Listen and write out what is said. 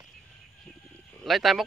Lấy tay